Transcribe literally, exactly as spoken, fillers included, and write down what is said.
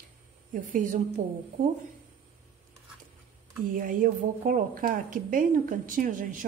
Eu fiz um pouco. E aí, eu vou colocar aqui bem no cantinho, gente.